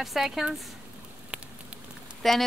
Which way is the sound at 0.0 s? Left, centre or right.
Centre.